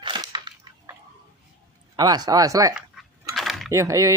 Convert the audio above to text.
Awas, awas, lek. Ayo, ayo.